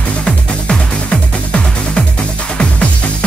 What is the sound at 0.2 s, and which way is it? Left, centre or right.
Music, centre.